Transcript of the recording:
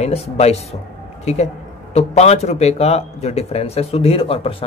Minus 2200, ठीक है। तो 5 रुपये का जो डिफरेंस है सुधीर और प्रशांत।